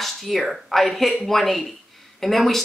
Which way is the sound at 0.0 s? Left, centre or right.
Centre.